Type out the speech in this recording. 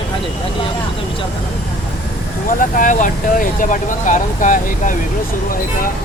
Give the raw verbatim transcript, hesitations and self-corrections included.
ठाणे यांनी या गोष्टीचा विचार करावा. तुम्हाला काय वाटतं, याच्या पाठीमागं कारण काय आहे? काय वेगळं सुरू आहे का?